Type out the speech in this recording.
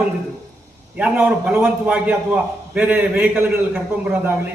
ಬಂದಿದ್ರು. ಯಾರನ್ನ ಅವರು ಬಲವಂತವಾಗಿ ಅಥವಾ ಬೇರೆ ವೆಹಿಕಲ್ಗಳಲ್ಲಿ ಕರ್ಕೊಂಬರೋದಾಗಲಿ.